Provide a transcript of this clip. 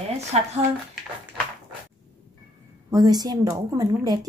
Sạch hơn. Mọi người xem đỗ của mình cũng đẹp.